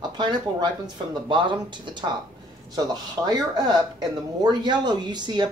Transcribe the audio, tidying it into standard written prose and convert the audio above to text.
A pineapple ripens from the bottom to the top. So the higher up and the more yellow you see up